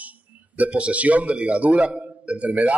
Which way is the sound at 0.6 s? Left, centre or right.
Right.